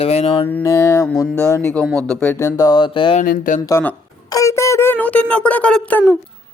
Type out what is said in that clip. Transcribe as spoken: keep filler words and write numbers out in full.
తెలివైన ముందు నీకు ముద్ద పెట్టిన తర్వాతే నేను తింటాను. అయితే అదే నువ్వు తిన్నప్పుడే కలుపుతాను.